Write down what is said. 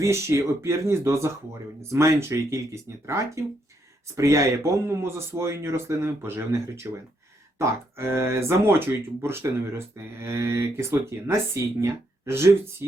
Підвищує опірність до захворювань, зменшує кількість нітратів, сприяє повному засвоєнню рослинами поживних речовин. Так, замочують в бурштиновій кислоті насіння, живці.